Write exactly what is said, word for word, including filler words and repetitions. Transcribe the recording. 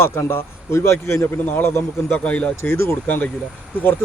ഒഴിവാക്കണ്ട. ഒഴിവാക്കി കഴിഞ്ഞാൽ പിന്നെ നാളെ നമുക്ക് എന്താക്കാൻ കഴിയില്ല, ചെയ്ത് കൊടുക്കാൻ കഴിയില്ല. ഇത് കുറച്ച്.